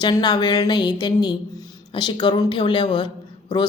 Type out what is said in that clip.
ज्यांना वेळ नाही त्यांनी अशी करून ठेवल्यावर रोज.